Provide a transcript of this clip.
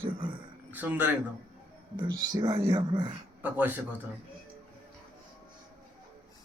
सुंदर एकदम. शिवाजी आपला. पकवास शिकवतो.